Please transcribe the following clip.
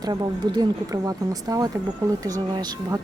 Треба в будинку приватному ставити, бо коли ти живеш в